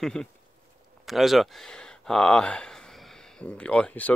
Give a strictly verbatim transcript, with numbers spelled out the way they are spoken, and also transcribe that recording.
Also, ah, ja, ich sag.